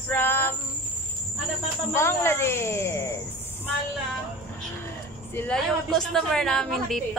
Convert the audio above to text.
From Bangladesh. Sila yung customer namin dito.